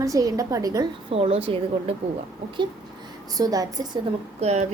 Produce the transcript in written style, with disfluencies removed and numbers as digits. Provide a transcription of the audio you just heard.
ചെയ്യേണ്ട പടികൾ ഫോളോ ചെയ്തുകൊണ്ട് പോവുക. Okay, so that's it. So നമുക്ക്.